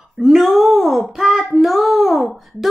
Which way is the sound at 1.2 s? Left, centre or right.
Centre.